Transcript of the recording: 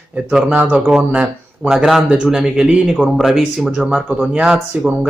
È tornato con una grande Giulia Michelini, con un bravissimo Gianmarco Tognazzi, con un